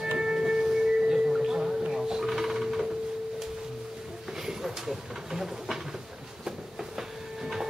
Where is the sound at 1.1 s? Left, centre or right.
Right.